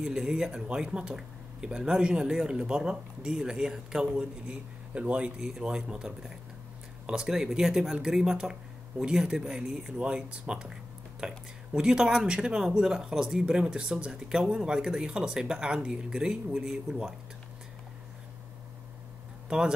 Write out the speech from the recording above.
اللي هي ال white matter. يبقى ال marginal layer اللي بره دي اللي هي هتكون الايه؟ ال white إيه؟ ال white matter بتاعتنا. خلاص كده، يبقى دي هتبقى ال gray matter ودي هتبقى الايه؟ ال white matter. طيب، ودي طبعا مش هتبقى موجودة بقى خلاص، دي primitive cells هتتكون وبعد كده إيه؟ خلاص هيبقى عندي ال gray والايه؟ وال white. طبعا.